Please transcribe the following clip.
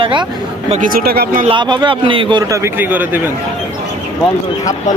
টাকা বা কিছু টাকা আপনার লাভ হবে, আপনি গরুটা বিক্রি করে দিবেন। 56।